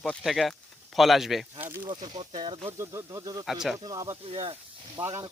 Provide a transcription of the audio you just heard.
পর থেকে ফল আসবে। হ্যাঁ, 2 বছর পর থেকে। আর ধৈর্য ধরতে হবে। আচ্ছা। প্রথমে আবার বাগান।